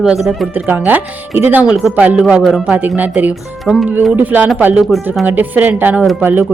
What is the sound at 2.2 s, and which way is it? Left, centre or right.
Speech, centre.